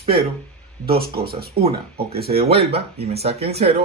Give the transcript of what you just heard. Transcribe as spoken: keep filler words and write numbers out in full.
Espero dos cosas. Una, o que se devuelva y me saquen cero.